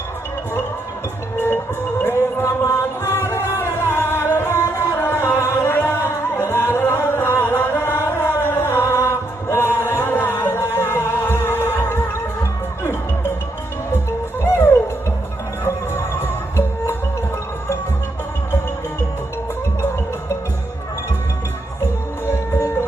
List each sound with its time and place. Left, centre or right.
2.0 s music: left
14.4 s music: left
22.3 s music: left